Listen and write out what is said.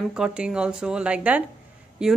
Cutting also like that. You.